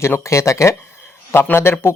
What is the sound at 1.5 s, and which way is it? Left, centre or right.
Speech, left.